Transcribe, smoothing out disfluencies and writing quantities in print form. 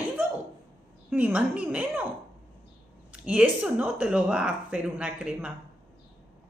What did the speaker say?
Ni más ni menos. Y eso no te lo va a hacer una crema.